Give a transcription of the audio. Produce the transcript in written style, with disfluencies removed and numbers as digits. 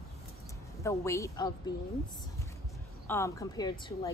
The weight of beans compared to like